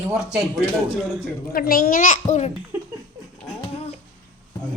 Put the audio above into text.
കുറച്ചായി. ഇങ്ങനെ ഉരുട്ടി.